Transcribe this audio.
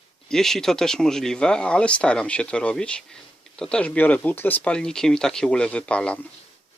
Jeśli to też możliwe, ale staram się to robić, to też biorę butlę z palnikiem i takie ule wypalam.